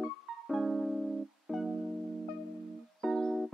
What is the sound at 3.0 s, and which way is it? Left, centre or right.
Music, centre.